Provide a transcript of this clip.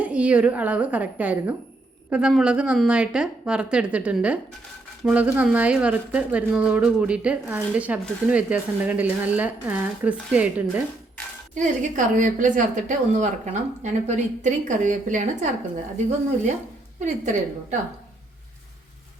ഈ ഒരു അളവ് കറക്റ്റായിരുന്നു. ഇപ്പോൾ മുളക് നന്നായിട്ട് വറുത്തെടുത്തിട്ടുണ്ട്. മുളക് നന്നായി വറുത്ത് വരുന്നതോട് കൂടിയിട്ട് അതിന്റെ ശബ്ദത്തിന് വ്യത്യാസമുണ്ട്, കണ്ടില്ലേ? നല്ല ക്രിസ്പി ആയിട്ടുണ്ട്. ഇനി ഇതിലേക്ക് കറിവേപ്പില ചേർത്തിട്ട് ഒന്ന് വറുക്കണം. ഞാനിപ്പോൾ ഒരു ഇത്രയും കറിവേപ്പിലയാണ് ചേർക്കുന്നത്, അധികമൊന്നുമില്ല, ഒരു ഇത്രയേ ഉള്ളൂ കേട്ടോ.